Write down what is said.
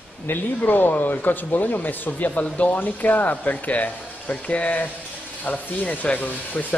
Nel libro Il Coach Bologna ho messo via Valdonica perché? Perché alla fine, cioè, con questa